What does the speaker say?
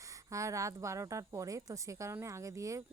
আর রাত 12টার পরে, তো সে কারণে আগে দিয়ে।